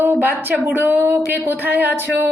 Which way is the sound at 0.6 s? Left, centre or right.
Right.